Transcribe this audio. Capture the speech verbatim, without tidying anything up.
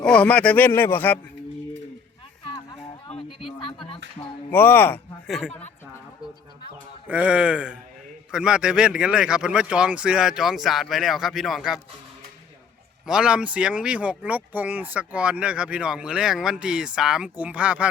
โอ้มาแต่เว้นเลยบ่ครับ บ่ เออเพิ่นมาแต่เว้นกันเลยครับเพิ่นมาจองเสือจองศาสตร์ไว้แล้วครับพี่น้องครับ หมอลำเสียงวิหกนกพงศกรเด้อครับพี่น้องมื้อแรงวันที่สามกุมภาพันธ์